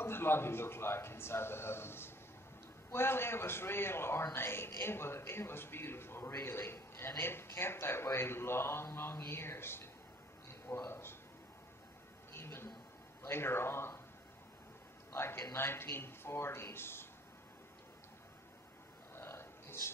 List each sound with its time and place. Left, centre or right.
0.0 s a man's voice: left
10.9 s a man's voice: left
12.3 s a sound: left
13.3 s a man's voice: left
15.1 s a man's voice: left
19.1 s a sound: left